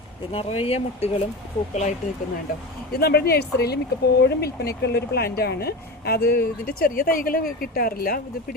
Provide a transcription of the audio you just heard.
ഇത് നിറയെ മുട്ടുകളും പൂക്കളായിട്ട് നിൽക്കുന്നുണ്ടോ. ഇത് നമ്മുടെ നഴ്സറിയിൽ മിക്കപ്പോഴും വിൽപ്പനയ്ക്കുള്ളൊരു പ്ലാന്റ് ആണ്. അത് ഇതിന്റെ ചെറിയ തൈകൾ കിട്ടാറില്ല. ഇത്.